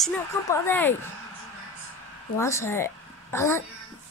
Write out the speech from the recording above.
Should not come by. What's it? I like.